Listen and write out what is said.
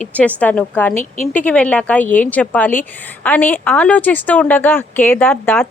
ఇచ్చేస్తాను, కానీ ఇంటికి వెళ్ళాక ఏం చెప్పాలి అని ఆలోచిస్తూ ఉండగా కేదార్.